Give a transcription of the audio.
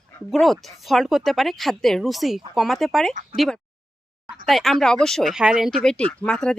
Growth ফল করতে পারে, খাদ্যের রুচি কমাতে পারে, ডিমান্ড। তাই আমরা অবশ্যই হায়ার অ্যান্টিবায়োটিক মাত্রা।